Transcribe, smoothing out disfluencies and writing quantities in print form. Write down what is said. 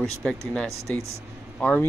Respect the United States Army.